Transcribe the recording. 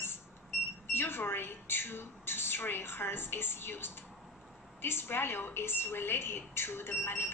Usually 2 to 3 Hz is used. This value is related to the manipulation.